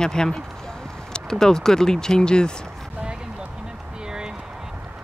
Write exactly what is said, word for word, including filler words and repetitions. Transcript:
Of him. Look at those good lead changes. Leg and looking at theory.